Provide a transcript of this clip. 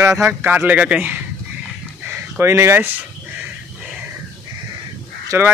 रहा था काट लेगा कहीं, कोई नहीं गाइस। चलो।